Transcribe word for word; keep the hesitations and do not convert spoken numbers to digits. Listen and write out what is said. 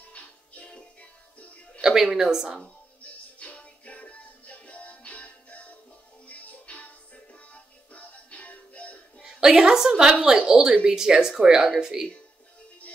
I mean, we know the song. Like, it has some vibe of, like, older B T S choreography.